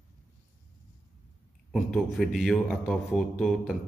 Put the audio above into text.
Untuk video atau foto.